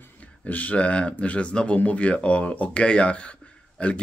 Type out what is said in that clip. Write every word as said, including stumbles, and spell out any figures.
że, że znowu mówię o, o gejach, L G.